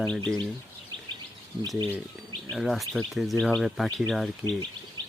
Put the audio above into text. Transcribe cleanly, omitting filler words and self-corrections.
আমি দিইনি, যে রাস্তাতে যেভাবে পাখিরা আর কি।